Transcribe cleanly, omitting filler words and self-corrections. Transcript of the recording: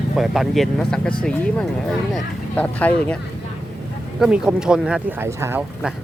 เปิดตอนเย็นนะสังกะสีมั่งอะไรเนี่ยตลาดไทยอะไรเงี้ย ก็มีกรมชลนะฮะที่ขายเช้านะ